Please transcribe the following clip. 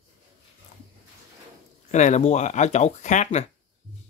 Cái này là mua ở chỗ khác nè.